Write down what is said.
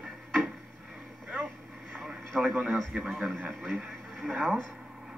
Charlie, go in the house and get my gun and hat, will you? In the house?